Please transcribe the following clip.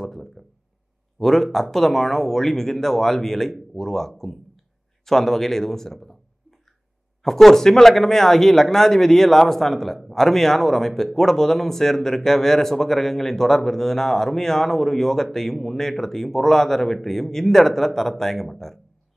இருக்கார். ஒரு அற்புதமான ஒளி மிகுந்த வாழ்வியலை உருவாக்கும். ஸோ அந்த வகையில் இதுவும் சிறப்பு தான். அஃப்கோர்ஸ் சிம்ம லக்னமே ஆகி லக்னாதிபதியே லாபஸ்தானத்தில் அருமையான ஒரு அமைப்பு. கூட புதனும் சேர்ந்திருக்க வேறு சுபகிரகங்களின் தொடர்பு இருந்ததுன்னா அருமையான ஒரு யோகத்தையும் முன்னேற்றத்தையும் பொருளாதார வெற்றியும் இந்த இடத்துல தர தயங்க மாட்டார்.